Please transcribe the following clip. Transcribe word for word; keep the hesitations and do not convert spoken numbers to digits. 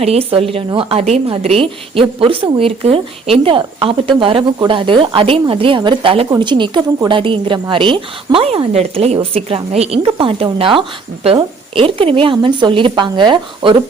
முன்னாடியே சொல்லிடணும். அதே மாதிரி என் புருஷன் உயிருக்கு எந்த ஆபத்தும் வரவும் கூடாது, அதே மாதிரி அவர் தலை குனிச்சு நிற்கவும் கூடாதுங்கிற மாதிரி மாயா அந்த இடத்துல யோசிக்கிறாங்க. இங்க பார்த்தோம்னா இப்போ ஏற்கனவே அம்மன் சொல்லியிருப்பாங்க, ஒரு.